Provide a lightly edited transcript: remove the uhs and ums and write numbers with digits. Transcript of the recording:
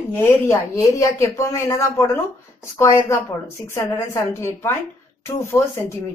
Area. ஏரியாக்கு எப்பவுமே என்னதான் போடணும்? ஸ்கொயர் தான் போடணும். 678.24 centimeter.